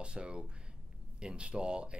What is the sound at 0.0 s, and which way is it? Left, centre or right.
Speech, right.